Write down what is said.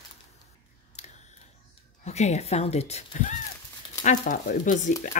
Okay, I found it. I thought it was,